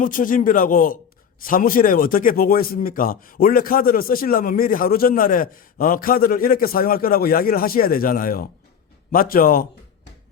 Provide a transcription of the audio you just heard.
추진비라고 사무실에 어떻게 보고했습니까? 원래 카드를 쓰시려면 미리 하루 전날에 카드를 이렇게 사용할 거라고 이야기를 하셔야 되잖아요. 맞죠?